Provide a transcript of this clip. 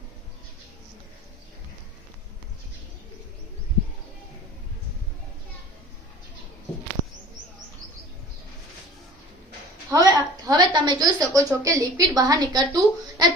હવે તમે જોઈ શકો છો કે લિક્વિડ બહાર નીકળતું નથી.